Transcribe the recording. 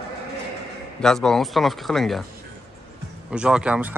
Gaz ballon установка qilingan. Уже akamiz.